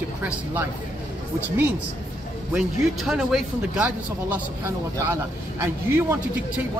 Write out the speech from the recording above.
Depressed life, which means when you turn away from the guidance of Allah subhanahu wa ta'ala and you want to dictate what